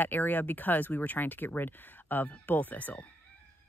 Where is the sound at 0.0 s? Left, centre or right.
Left.